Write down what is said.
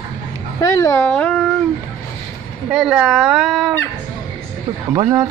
Hello! Hello! Aba na.